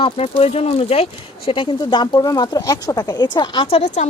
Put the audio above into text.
আপনার প্রয়োজন অনুযায়ী, সেটা কিন্তু দাম পড়বে মাত্র 100 টাকা। এছাড়া আচারের চামচ।